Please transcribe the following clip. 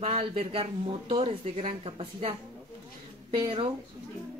Va a albergar motores de gran capacidad, pero